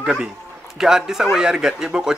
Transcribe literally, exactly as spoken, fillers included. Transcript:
Gabe gaaddisa wayii argadhee boqochuu.